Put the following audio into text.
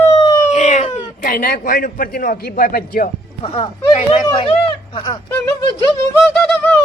એ કઈ ના કોઈ ઉપરથી નોખી ભાઈ ભજ્યો. હા, કઈ ના કોઈ. હા.